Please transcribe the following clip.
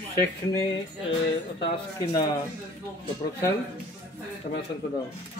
Všechny otázky na 100%, tam já jsem to dal.